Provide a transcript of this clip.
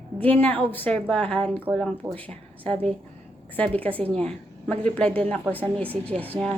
Ginaobserbahan ko lang po siya. Sabi kasi niya, mag-reply din ako sa messages niya.